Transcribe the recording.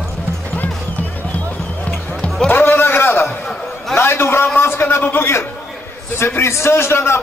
Първа награда, най-добра маска на Бабугин, се присъжда на